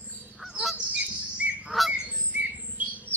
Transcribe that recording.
(no speech)